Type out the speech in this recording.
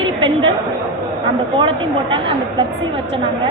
பெண்கள் அந்த கோலத்தையும் போட்டாங்க, அந்த பிளக்ஸையும் வச்சோம் நாங்கள்.